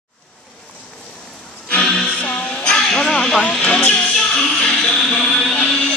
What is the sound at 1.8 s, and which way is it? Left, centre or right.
Music, centre.